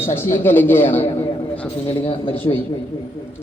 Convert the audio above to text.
ശശി കലിംഗയാണ്. ശശി കലിംഗ മരിച്ചുപോയി.